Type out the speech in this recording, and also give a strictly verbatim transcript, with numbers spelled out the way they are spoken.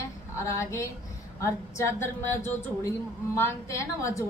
और आगे और चादर में जो झोली मांगते हैं ना, वह झोली।